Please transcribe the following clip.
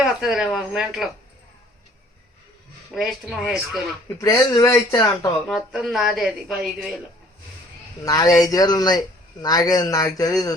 వస్తుందిలే మాకు mental waste మొహం వేసుకొని. ఇప్పుడు ఏది నువ్వే ఇచ్చానంటావు? మొత్తం నాదే అది 5,000. నాది 5,000 ఉన్నాయి. నాకు తెలీదు.